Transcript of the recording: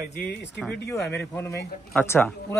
जी इसकी वीडियो है मेरे फोन में। अच्छा। पूरा।